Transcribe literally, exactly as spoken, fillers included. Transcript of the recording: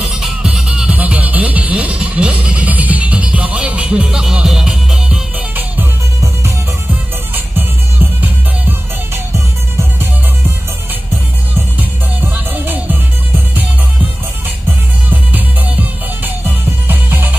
Monggo, nggih, nggih, nggih. Pokoke nggih tok kok ya. Ora krungu.